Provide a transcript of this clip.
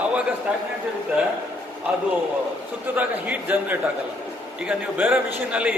ಯಾವಾಗ ಸ್ಟಾಗ್ನೆಂಟ್ ಇರುತ್ತೆ, ಅದು ಸುತ್ತದಾಗ ಹೀಟ್ ಜನರೇಟ್ ಆಗಲ್ಲ. ಈಗ ನೀವು ಬೇರೆ ಮಿಷಿನಲ್ಲಿ.